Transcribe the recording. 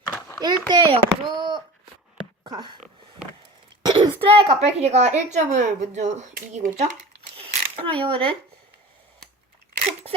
1대 0으로 스트라이크 갓발키리가 1점을 먼저 이기고 있죠. 그럼 이번엔.